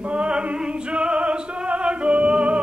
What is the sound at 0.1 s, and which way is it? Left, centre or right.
Music, right.